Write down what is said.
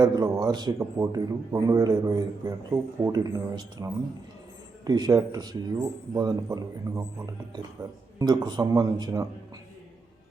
విద్యార్థుల వార్షిక పోటీలు 2025 పేరుతో పోటీలు నిర్వహిస్తున్నామని టీశాట్ సీఈఓ బోదనపల్లి వేణుగోపాల్ రెడ్డి తెలిపారు. ఇందుకు సంబంధించిన.